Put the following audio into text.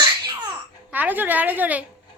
আরো জোরে, আরো জোরে।